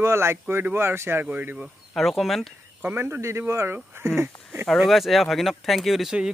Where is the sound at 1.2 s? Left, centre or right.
Right.